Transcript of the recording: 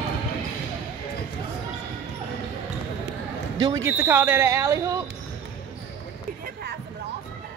Do we get to call that an alley hoop? We did pass them, but awesome.